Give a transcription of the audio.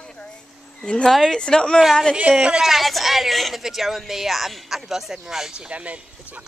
You know, it's not morality. I apologise for earlier in the video when me and Annabelle said morality, that meant the team.